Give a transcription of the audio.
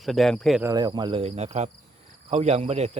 แสดงเพศอะไรออกมาเลยนะครับ เขายังไม่ได้